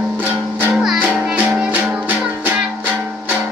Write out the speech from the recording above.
Sua festa eu vou tocar.